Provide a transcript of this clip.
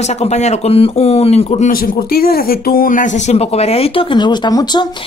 Vamos a acompañarlo con unos encurtidos, aceitunas así un poco variadito, que nos gusta mucho.